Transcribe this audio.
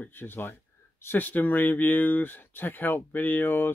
Which is like system reviews, tech help videos.